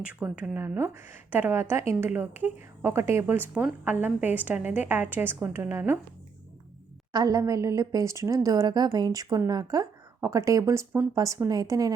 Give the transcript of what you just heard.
వేయించుకుంటున్నాను. తర్వాత ఇందులోకి 1 table spoon అల్లం పేస్ట్ అనేది యాడ్ చేసుకుంటున్నాను. అల్లం వెల్లుల్లి పేస్ట్ను దోరగా వేయించుకున్నాక 1 టేబుల్ స్పూన్ పసుపునైతే నేను